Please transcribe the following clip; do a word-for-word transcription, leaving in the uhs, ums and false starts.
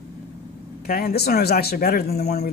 Okay, and this one was actually better than the one we